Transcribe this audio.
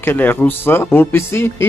է ռուսը, որպեսզի